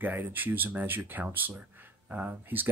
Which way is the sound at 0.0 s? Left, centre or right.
Right.